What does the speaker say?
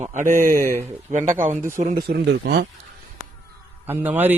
அப்படியே வெண்டைக்காய் வந்து சுருண்டு சுருண்டு இருக்கும். அந்த மாதிரி.